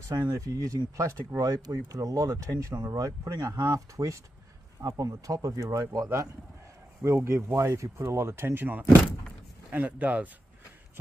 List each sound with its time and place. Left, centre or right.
0.4 s speech: right
7.0 s speech: right; by 10.3 s centre